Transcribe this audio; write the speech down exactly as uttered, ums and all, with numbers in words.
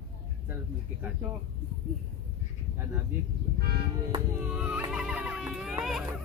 चल मिलके काटेंगे। क्या नाम है?